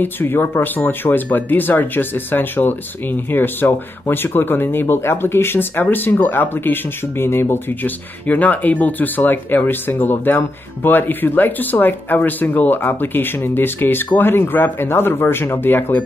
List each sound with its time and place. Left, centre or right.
0.0 s speech: left
7.8 s speech: left